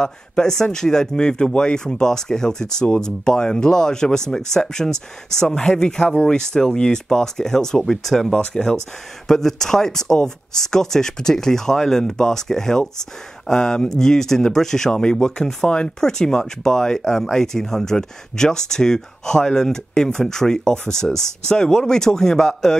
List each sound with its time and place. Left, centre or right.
0.0 s speech: centre
8.4 s speech: left
9.3 s speech: centre
14.9 s speech: left